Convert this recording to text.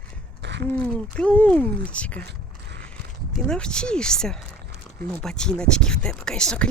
Ти умничка. Ти навчишся. Ну, ботиночки в тебе, конечно,